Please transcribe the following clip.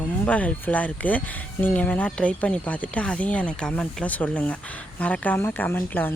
ரொம்ப ஹெல்ப்ஃபுல்லாக இருக்குது. நீங்கள் வேணால் ட்ரை பண்ணி பார்த்துட்டு அதையும் எனக்கு கமெண்ட்டில் சொல்லுங்கள். மறக்காமல் கமெண்ட்டில் வந்து.